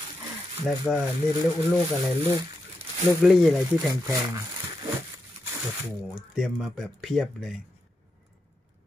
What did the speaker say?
แล้วก็นี่ลูกอะไรลูกลี่อะไรที่แพงๆ โอ้โห เตรียมมาแบบเพียบเลย